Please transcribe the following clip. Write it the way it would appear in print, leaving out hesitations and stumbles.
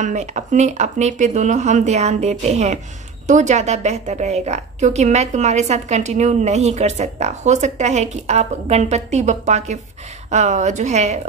में अपने अपने पे दोनों हम ध्यान देते हैं तो ज़्यादा बेहतर रहेगा, क्योंकि मैं तुम्हारे साथ कंटिन्यू नहीं कर सकता। हो सकता है कि आप गणपति बप्पा के जो है।